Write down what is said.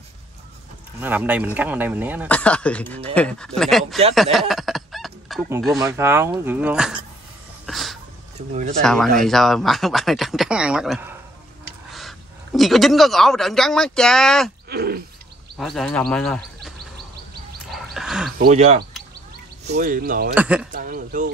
Nó nằm đây mình cắn, bên đây mình né nó. Né, đường nào cũng chết né. Cút mình quên mà sao không có kiểu không. Sao bạn này sao bạn này trắng trắng ăn mắt nè. Gì có dính có ngõ mà trợn trắng mắt cha. Quá trời nhầm anh rồi. Thua chưa? Thua gì cũng nổi, tăng là thua.